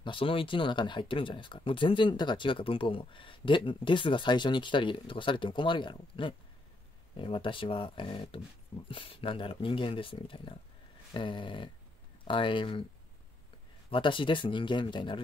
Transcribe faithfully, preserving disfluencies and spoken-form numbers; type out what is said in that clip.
まあ、そのいちの中に入ってるんじゃないですか。もう全然、だから違うか、文法も。で、ですが最初に来たりとかされても困るやろ。ね。えー、私は、えっ、ー、と、なんだろう、人間ですみたいな。えー、I'm、私です人間みたいになる。